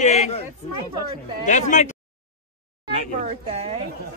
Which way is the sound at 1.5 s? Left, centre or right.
Left.